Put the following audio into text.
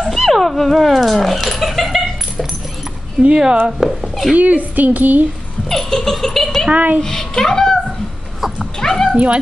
Get off of her. Yeah. You stinky. Hi. Cuddles. Cuddles. You want